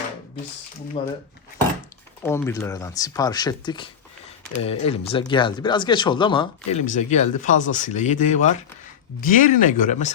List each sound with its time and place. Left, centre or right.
1.0 s speech: centre
2.2 s speech: centre